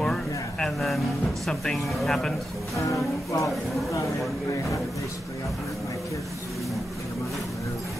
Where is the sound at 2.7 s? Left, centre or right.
Left.